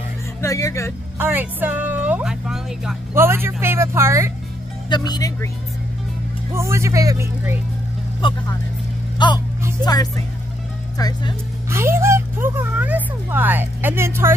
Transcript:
No, you're good. All right, so I finally got. What was your favorite part? The meet and greet. What was your favorite meet and greet? Pocahontas. Oh, Tarzan. Tarzan? I like Pocahontas a lot. And then Tarzan.